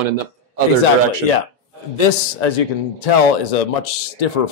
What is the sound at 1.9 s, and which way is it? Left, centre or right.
A man's voice, left.